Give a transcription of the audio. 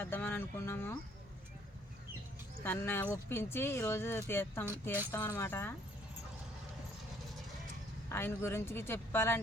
చేద్దామని అనుకున్నాము. తనని ఒప్పించి ఈరోజు తీస్తామన్నమాట. ఆయన గురించి చెప్పాలంటే.